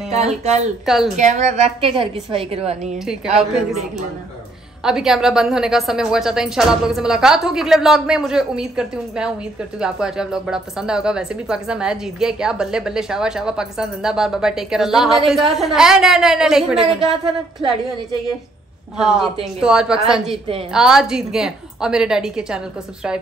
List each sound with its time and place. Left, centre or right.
0.8 s speech: centre
1.1 s a woman's voice: right
3.3 s speech: centre
4.8 s speech: centre
17.0 s a woman's voice: right
18.9 s speech: centre